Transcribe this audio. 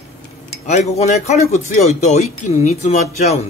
はい、ここね、火力強いと一気に煮詰まっちゃうん。